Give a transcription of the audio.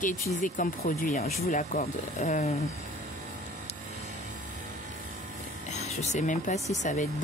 Qui est utilisé comme produit, hein, je vous l'accorde. Je sais même pas si ça va être